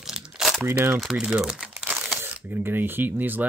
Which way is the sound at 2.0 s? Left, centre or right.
Right.